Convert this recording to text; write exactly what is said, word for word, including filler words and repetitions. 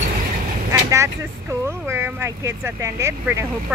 And that's the school where my kids attended, Brenna Hooper.